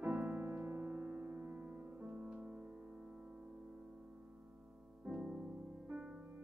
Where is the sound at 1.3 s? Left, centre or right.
Right.